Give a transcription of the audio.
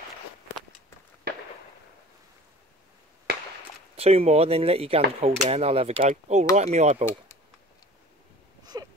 Two more, then let your gun cool down. I'll have a go. Oh, right in my eyeball.